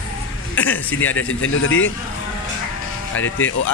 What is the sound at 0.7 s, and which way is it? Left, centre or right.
Speech, left.